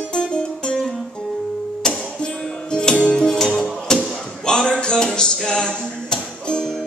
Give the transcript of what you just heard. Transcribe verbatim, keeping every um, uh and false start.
Watercolor sky.